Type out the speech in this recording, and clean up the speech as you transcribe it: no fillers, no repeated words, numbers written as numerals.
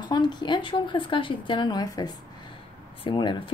נכון? כי אין שום חזקה שתיתן לנו 0. שימו לב.